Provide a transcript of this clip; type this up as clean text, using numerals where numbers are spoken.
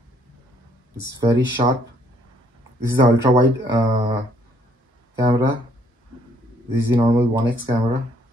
It's very sharp. This is the ultra wide camera. This is the normal 1x camera.